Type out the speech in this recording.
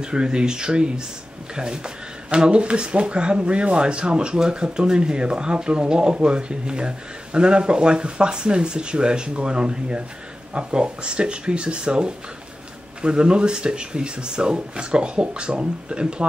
Through these trees, okay. And I love this book. I hadn't realised how much work I've done in here, but I have done a lot of work in here. And then I've got like a fastening situation going on here. I've got a stitched piece of silk with another stitched piece of silk that's got hooks on that imply